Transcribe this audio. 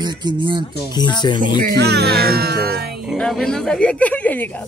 500. 15.500. Ah, pues no sabía que había llegado.